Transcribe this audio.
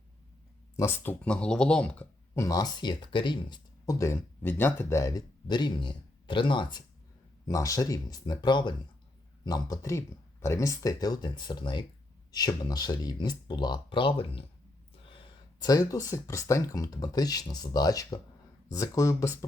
Наступна головоломка. У нас є така рівність. 1 відняти 9 дорівнює 13. Наша рівність неправильна. Нам потрібно перемістити один сірник, щоб наша рівність була правильною. Це є досить простенька математична задачка, з якою без